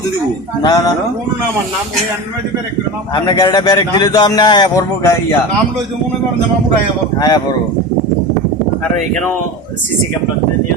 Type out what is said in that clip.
না না, আপনি গাড়িটা ব্রেক দিলে তো আপনি আয়া পড়বো, ইয়া নাম লইতে মনে করেন যে মামুর আয়া পড়বো। আয়া পড়বো। আর এখানেও সিসি ক্যামেরা।